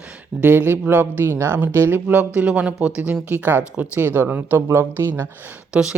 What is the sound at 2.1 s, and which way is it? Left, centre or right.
Speech, right.